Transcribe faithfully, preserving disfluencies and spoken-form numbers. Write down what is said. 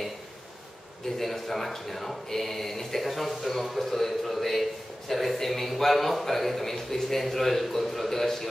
Desde nuestra máquina, ¿no? Eh, en este caso nosotros hemos puesto dentro de S R C main Walmos para que también estuviese dentro del control de versión.